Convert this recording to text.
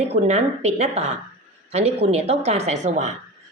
ที่คุณนั้นปิดหน้าต่างทั้งที่คุณเนี่ยต้องการแสงสว่าง